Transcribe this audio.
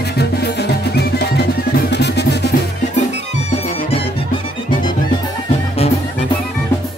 (no speech)